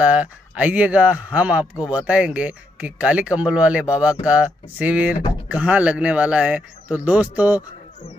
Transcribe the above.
आइएगा, हम आपको बताएंगे कि काली कंबल वाले बाबा का शिविर कहाँ लगने वाला है। तो दोस्तों।